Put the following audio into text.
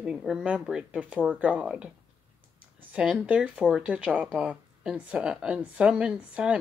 Remembered before God. Send therefore to Joppa, and summon Simon.